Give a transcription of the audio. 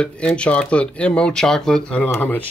And chocolate and more chocolate. I don't know how much.